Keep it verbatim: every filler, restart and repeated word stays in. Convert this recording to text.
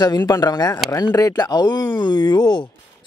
Win பண்ணுறவங்க run ரேட்டில் ஐயோ.